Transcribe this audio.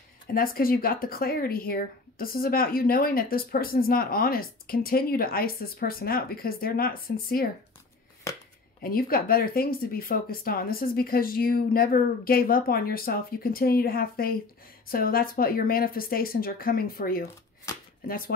And that's because you've got the clarity here. This is about you knowing that this person's not honest. Continue to ice this person out because they're not sincere. And you've got better things to be focused on. This is because you never gave up on yourself. You continue to have faith. So that's what your manifestations are coming for you. And that's why.